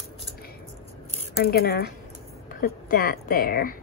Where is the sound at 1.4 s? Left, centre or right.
Left.